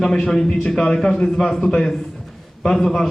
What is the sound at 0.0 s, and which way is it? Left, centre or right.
A man's voice, centre.